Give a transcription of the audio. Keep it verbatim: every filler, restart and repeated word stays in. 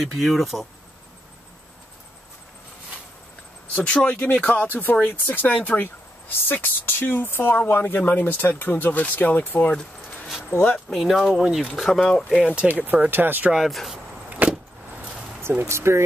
Beautiful. So Troy, give me a call, two four eight, six nine three, six two four one. Again, my name is Ted Coons over at Skalnek Ford. Let me know when you can come out and take it for a test drive. It's an experience.